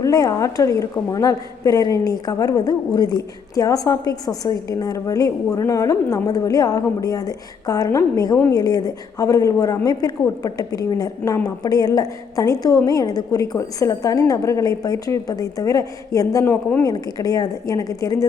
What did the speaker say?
உள்ளே ஆற்றல் இருக்குமானால் பிறரை நீ கவர்வது உறுதி. தியாசாபிக் சொசைட்டியினர் வழி ஒரு நாளும் நமது வழி ஆக முடியாது. காரணம் மிகவும் எளியது. அவர்கள் ஒரு அமைப்பிற்கு உட்பட்ட பிரிவினர். நாம் அப்படியல்ல. தனித்துவமே எனது குறிக்கோள். சில தனி நபர்களை பயிற்றுவிப்பதைத் தவிர எந்த நோக்கமும் எனக்கு கிடையாது. எனக்கு தெரிந்தது.